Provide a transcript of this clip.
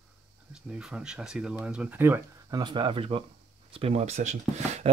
This new front chassis, the Linesman. Anyway, enough about AverageBot. It's been my obsession.